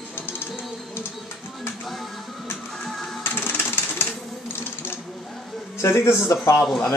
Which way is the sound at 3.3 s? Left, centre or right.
Left.